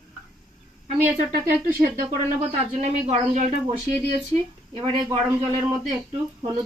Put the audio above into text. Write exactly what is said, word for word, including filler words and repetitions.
আমি এঁচোড়টাকে একটু সেদ্ধ করে নেবো, তার জন্য আমি গরম জলটা বসিয়ে দিয়েছি। এবারে গরম জলের মধ্যে একটু হলুদ।